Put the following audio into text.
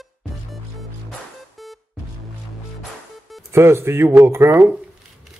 First for you, Will Crown.